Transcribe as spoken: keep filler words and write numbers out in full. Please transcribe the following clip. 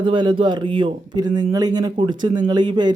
അത് വല്ലതും അറിയോ? പിന്നെ നിങ്ങളിങ്ങനെ കുടിച്ച് നിങ്ങൾ ഈ പേര്.